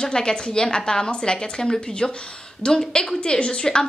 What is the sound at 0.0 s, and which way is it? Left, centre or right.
A woman's voice, centre.